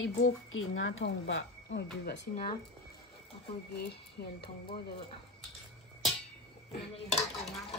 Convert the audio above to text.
ꯏꯕꯣꯛꯀꯤ ꯉꯥ ꯊꯣꯡꯕ ꯑꯣꯏꯗꯣꯏꯕ, ꯁꯤꯅ ꯑꯩꯈꯣꯏꯒꯤ ꯌꯦꯟ ꯊꯣꯡꯕ ꯑꯣꯏꯗꯣꯏꯕ꯫ ꯁꯤꯅ ꯏꯕꯣꯛꯀꯤ ꯉꯥ꯫